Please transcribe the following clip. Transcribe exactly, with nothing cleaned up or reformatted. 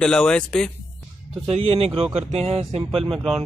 डला हुआ है इस पर। तो चलिए इन्हें ग्रो करते हैं। सिंपल मैं ग्राउंड।